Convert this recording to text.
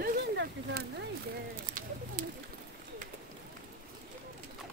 脱ぐんだってさ、脱いで。